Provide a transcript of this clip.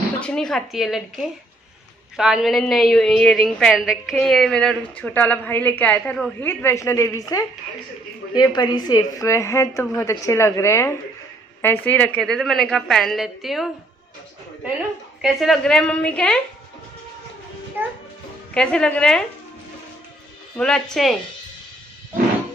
कुछ नहीं खाती है लड़की। तो आज मैंने नई ये रिंग पहन रखे हैं, ये मेरा छोटा वाला भाई लेके आया था रोहित वैष्णो देवी से। ये परी सेफ में है तो बहुत अच्छे लग रहे हैं, ऐसे ही रखे थे तो मैंने कहा पहन लेती हूँ, है ना। कैसे लग रहे हैं मम्मी के? कैसे लग रहे हैं? बोलो अच्छे हैं।